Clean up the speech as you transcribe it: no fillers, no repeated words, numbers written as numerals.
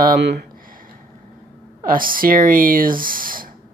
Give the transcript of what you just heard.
A series.